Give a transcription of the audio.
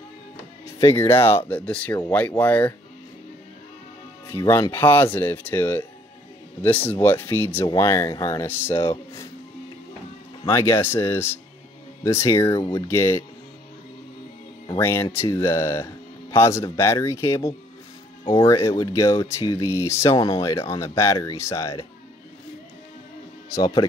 Figured out that this here white wire, if you run positive to it, this is what feeds the wiring harness. So my guess is this here would get ran to the positive battery cable, or it would go to the solenoid on the battery side. So I'll put a